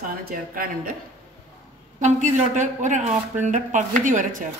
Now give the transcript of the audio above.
സാധനം ചേർക്കാനുണ്ട്. നമുക്കിതിലോട്ട് ഒരു ആപ്പിളിന്റെ പകുതി വരെ ചേർക്കാം.